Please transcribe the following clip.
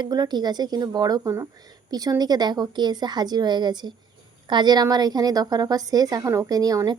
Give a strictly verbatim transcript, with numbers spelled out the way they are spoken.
এগুলো ঠিক আছে, কিন্তু বড় কোনো। পিছন দিকে দেখো কে এসে হাজির হয়ে গেছে। কাজের আমার এখানে দফা রফা শেষ, এখন ওকে নিয়ে অনেক।